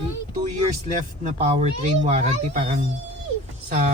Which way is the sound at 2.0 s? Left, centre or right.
Right.